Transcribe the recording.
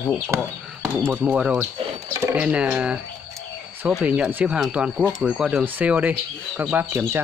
Vụ cọ, vụ một mùa rồi. Nên là shop thì nhận ship hàng toàn quốc, gửi qua đường COD. Các bác kiểm tra.